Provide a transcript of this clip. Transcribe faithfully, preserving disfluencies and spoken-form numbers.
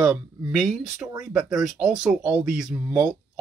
The main story, but there's also all these mul-